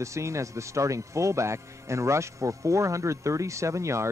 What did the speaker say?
The scene as the starting fullback and rushed for 437 yards.